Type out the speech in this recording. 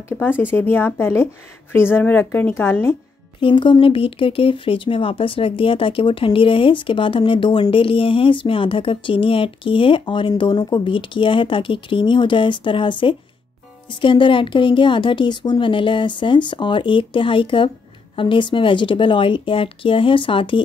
आपके पास, इसे भी आप पहले फ्रीज़र में रख कर निकाल लें। क्रीम को हमने बीट करके फ्रिज में वापस रख दिया ताकि वो ठंडी रहे। इसके बाद हमने 2 अंडे लिए हैं, इसमें आधा कप चीनी ऐड की है और इन दोनों को बीट किया है ताकि क्रीमी हो जाए इस तरह से। इसके अंदर ऐड करेंगे आधा teaspoon vanilla essence और 1/3 कप हमने इसमें vegetable oil add किया है। साथ ही